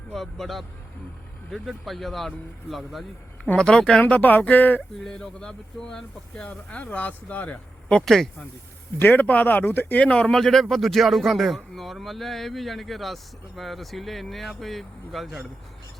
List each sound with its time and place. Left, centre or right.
0.1 s speech: centre
3.6 s speech: centre
4.0 s speech: left
5.0 s speech: centre
8.0 s speech: centre
9.0 s speech: left
10.3 s speech: centre